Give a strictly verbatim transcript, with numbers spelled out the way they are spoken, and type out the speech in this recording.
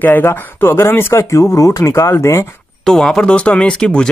आएगा। तो अगर हम इसका क्यूब रूट निकाल दें तो वहां पर दोस्तों हमें इसकी भुजा।